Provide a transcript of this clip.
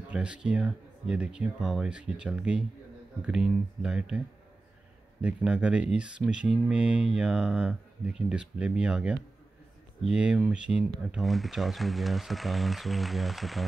Press किया, ये देखिए पावर इसकी चल गई, ग्रीन लाइट है। लेकिन अगर इस मशीन में या देखिए डिस्प्ले भी आ गया, ये मशीन 5850 हो गया, 5700 हो गया, 57।